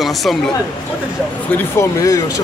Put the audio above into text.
Ensemble Freddy Forme yeyo.